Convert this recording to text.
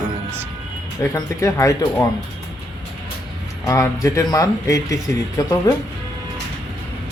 এখান থেকে হাইট 1 আর জেটের মান 83, কত হবে?